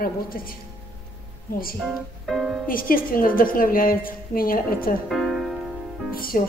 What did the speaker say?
Работать в музее. Естественно, вдохновляет меня это все.